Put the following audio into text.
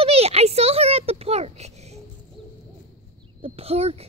Me, I saw her at the park. The park.